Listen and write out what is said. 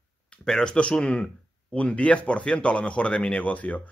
Pero esto es un 10% a lo mejor de mi negocio.